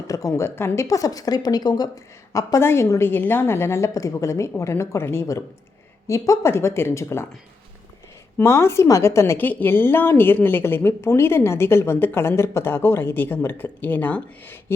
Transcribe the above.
இருக்கோங்க கண்டிப்பாக சப்ஸ்கிரைப் பண்ணிக்கோங்க. அப்போ தான் எங்களுடைய எல்லா நல்ல நல்ல பதிவுகளுமே உடனுக்குடனே வரும். இப்போ பதிவை தெரிஞ்சுக்கலாம். மாசி மகத்தன்னைக்கு எல்லா நீர்நிலைகளையுமே புனித நதிகள் வந்து கலந்திருப்பதாக ஒரு ஐதீகம் இருக்குது. ஏன்னா